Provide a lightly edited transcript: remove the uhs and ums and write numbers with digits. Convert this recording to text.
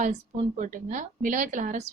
1/4 spoon போட்டுங்க. மிளகாய்த்தூள் அரை.